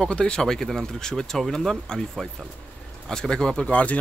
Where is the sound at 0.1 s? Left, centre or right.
Centre.